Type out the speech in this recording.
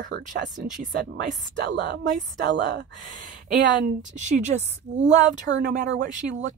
Her chest and she said, "My Stella, my Stella." And she just loved her no matter what she looked